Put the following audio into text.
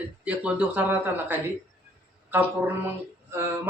एक दोन दिवस राहताना खाली काम करून मग.